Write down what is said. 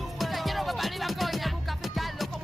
Que quiero que para arriba, coño, busca aplicarlo como.